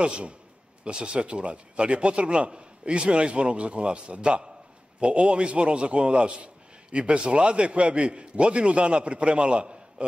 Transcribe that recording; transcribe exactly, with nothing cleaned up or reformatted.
Sporazum da se sve to uradi. Da li je potrebna izmjena izbornog zakonodavstva? Da. Po ovom izbornom zakonodavstvu i bez vlade koja bi godinu dana pripremala.